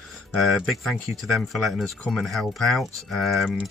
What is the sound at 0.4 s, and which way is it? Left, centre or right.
Speech, centre.